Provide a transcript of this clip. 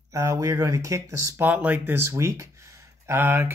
We are going to kick the spotlight this week.